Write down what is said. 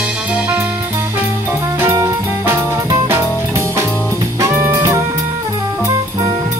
(no speech)